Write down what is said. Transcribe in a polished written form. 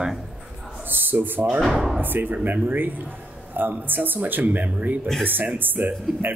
So far, my favorite memory, it's not so much a memory, but the sense that